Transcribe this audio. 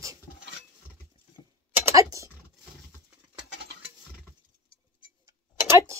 Ать. Ать.